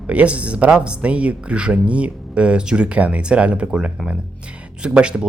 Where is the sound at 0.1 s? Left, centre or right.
Right.